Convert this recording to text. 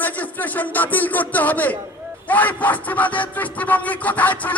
Registration বাতিল করতে হবে। ওই পশ্চিমাদের দৃষ্টিভঙ্গি কোথায় ছিল?